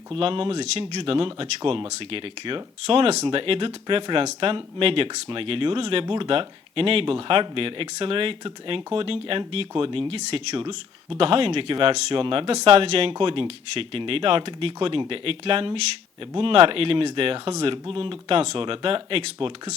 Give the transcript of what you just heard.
Kullanmamız için CUDA'nın açık olması gerekiyor. Sonrasında Edit Preferences'ten Media kısmına geliyoruz ve burada Enable Hardware Accelerated Encoding and Decoding'i seçiyoruz. Bu daha önceki versiyonlarda sadece encoding şeklindeydi. Artık decoding de eklenmiş. Bunlar elimizde hazır bulunduktan sonra da export kısmı.